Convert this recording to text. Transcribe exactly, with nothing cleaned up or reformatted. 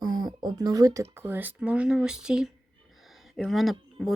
О, обновити квест можна ось цій. І в мене буде.